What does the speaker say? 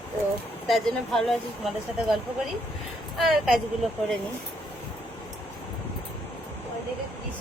তো তার জন্য ভালো আছি তোমাদের সাথে গল্প করি আর কাজগুলো করে নিই। ওইদিকে।